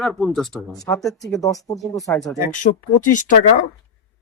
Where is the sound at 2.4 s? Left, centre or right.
Left.